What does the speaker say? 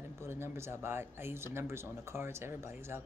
I didn't pull the numbers out, but I use the numbers on the cards. Everybody's out.